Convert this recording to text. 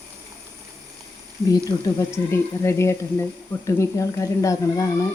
Beetroot പച്ചടി ready ആയിട്ടുണ്ട്. ഒട്ടുമിക്ക ആൾക്കാരുണ്ടാക്കുന്നതാണ്.